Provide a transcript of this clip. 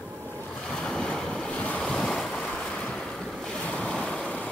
(no speech)